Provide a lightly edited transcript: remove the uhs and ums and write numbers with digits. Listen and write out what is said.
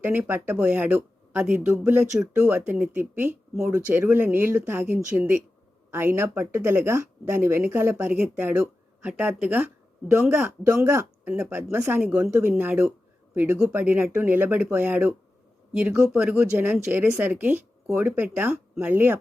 పట్టబోయాడు. అది దుబ్బుల చుట్టూ అతన్ని తిప్పి 3 చెరువుల నీళ్లు తాగించింది. అయినా పట్టుదలగా దాని వెనకాల పరిగెత్తాడు. హఠాత్తుగా దొంగ దొంగ అన్న పద్మసాని గొంతు విన్నాడు. పిడుగు పడినట్టు నిలబడిపోయాడు. ఇరుగు పొరుగు జనం చేరేసరికి కోడిపెట్ట మళ్ళీ.